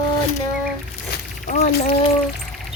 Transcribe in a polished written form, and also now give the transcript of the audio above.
Oh no. Oh no.